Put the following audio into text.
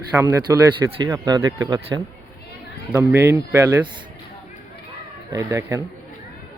সামনে চলে এসেছি, আপনারা দেখতে পাচ্ছেন the main palace. এই দেখেন।